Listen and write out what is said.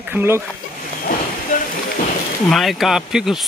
हम लोग भाई काफ़ी।